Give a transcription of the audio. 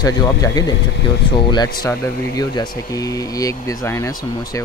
जो आप जाके देख सकते हो। So let's start the video. जैसे कि ये एक डिज़ाइन है समोसे।